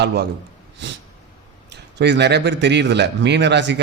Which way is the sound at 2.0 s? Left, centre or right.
Right.